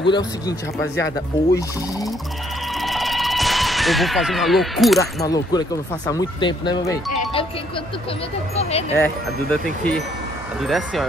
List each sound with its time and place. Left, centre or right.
0.0 s speech: centre
2.8 s a sound: centre
5.2 s speech: centre
8.5 s speech: left
9.0 s speech: centre